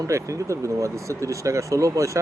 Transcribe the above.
এক রিঙ্গিতের বিনিময়ে দিচ্ছে 30 টাকা 16 পয়সা।